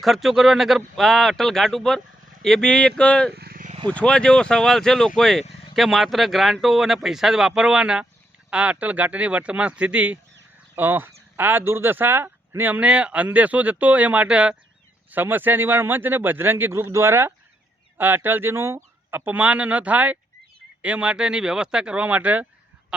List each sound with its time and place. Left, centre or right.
0.0 s speech: centre
3.3 s wild animals: right
3.8 s speech: centre